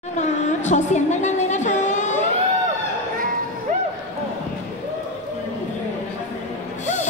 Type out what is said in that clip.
รักขอเสียงดังๆเลยนะคะ